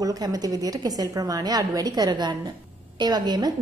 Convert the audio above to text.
ඔයගොල්ලෝ කැමති විදියට කෙසෙල් ප්‍රමාණය අඩු වැඩි කරගන්න. ඒ වගේම.